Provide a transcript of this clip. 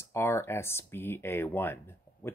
RSBA1, which